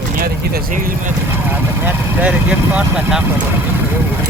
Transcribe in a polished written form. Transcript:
ત્યાંથી સીધા સિવિલમાં. હા, તો ત્યાંથી ડાયરેક્ટ 108માં જ નાખવો પડે મિત્રો, એવું છે.